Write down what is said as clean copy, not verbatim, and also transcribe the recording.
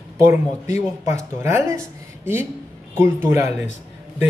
Por motivos pastorales y culturales.